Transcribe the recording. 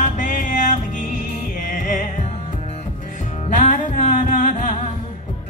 Bear McGee, yeah. La da da da da.